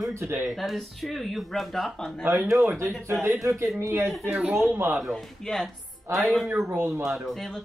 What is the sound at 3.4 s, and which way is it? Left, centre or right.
Speech, right.